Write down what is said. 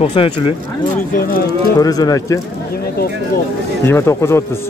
93 412 29 30.